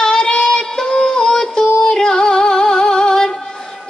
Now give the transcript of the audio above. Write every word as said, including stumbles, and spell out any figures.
Tuturor.